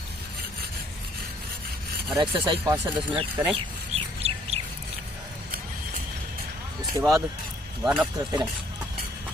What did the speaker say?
हर exercise 5 से 10 minute करें, उसके बाद वार्म अप करते रहें।